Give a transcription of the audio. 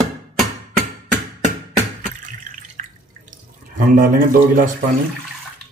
हम डालेंगे 2 गिलास पानी।